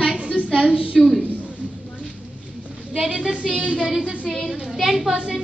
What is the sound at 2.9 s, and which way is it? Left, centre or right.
Speech, centre.